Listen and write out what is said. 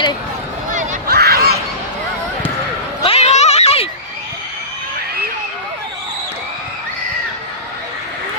ไปเลย